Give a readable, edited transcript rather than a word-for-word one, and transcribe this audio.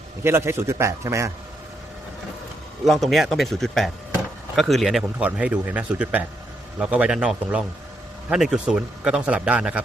อย่างเช่นเราใช้ 0.8 ใช่ไหม ร่องตรงเนี้ยต้องเป็น 0.8 ก็คือเหรียญเนี่ยผมถอดมาให้ดูเห็นไหม0.8 เราก็ไว้ด้านนอกตรงร่อง ถ้า 1.0 ก็ต้องสลับด้านนะครับ